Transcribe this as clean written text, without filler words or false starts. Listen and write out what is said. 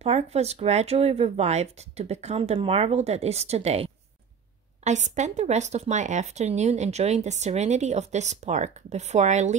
Park was gradually revived to become the marvel that is today. I spent the rest of my afternoon enjoying the serenity of this park before I